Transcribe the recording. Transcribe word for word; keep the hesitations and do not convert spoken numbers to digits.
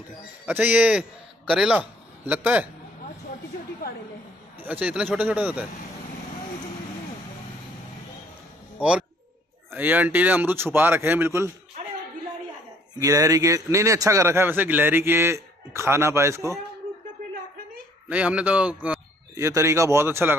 अच्छा ये करेला लगता है? छोटी छोटी करेले हैं। अच्छा इतना छोटा छोटा होता है। और ये आंटी ने अमरूद छुपा रखे हैं बिल्कुल गिलहरी के। नहीं नहीं अच्छा कर रखा है वैसे, गिलहरी के खाना पाए इसको। नहीं हमने तो ये तरीका बहुत अच्छा लगा।